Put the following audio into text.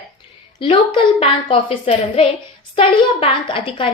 Local bank officer ಅಂದ್ರೆ ಸ್ಥಳೀಯ bank ಅಧಿಕಾರಿ.